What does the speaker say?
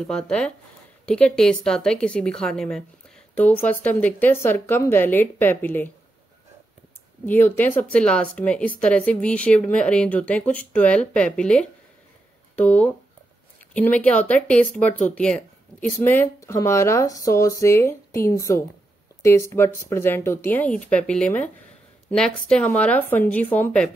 आता है, ठीक है, टेस्ट आता है किसी भी खाने में। तो फर्स्ट हम देखते हैं सरकमवैलेट पेपिले। ये होते हैं सबसे लास्ट में, इस तरह से वी शेप्ड में अरेंज होते हैं कुछ 12 पेपिले। तो इनमें क्या होता है, टेस्ट बड्स होती हैं। इसमें हमारा 100 से 300 taste buds present होती हैं ईच पेपिले में। नेक्स्ट है हमारा फंजीफॉर्म।